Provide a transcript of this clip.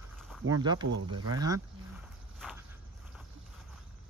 Warmed up a little bit, right, hon?